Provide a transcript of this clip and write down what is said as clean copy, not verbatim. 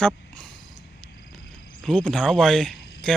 ครับ รู้ปัญหาไวแก้